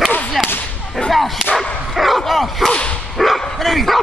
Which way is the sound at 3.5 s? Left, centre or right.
Centre.